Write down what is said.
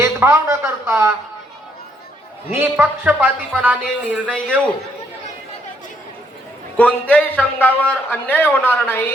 भेदभाव न करता निपक्षपातीपणाने निर्णय देऊ. कोणत्याही संघावर अन्याय होणार नाही.